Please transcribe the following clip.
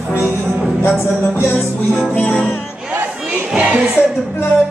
Free. I tell them yes we can. Yes, we can. They said the blood.